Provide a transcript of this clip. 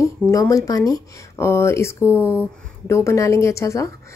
Normal पानी, और इसको डो बना लेंगे अच्छा सा।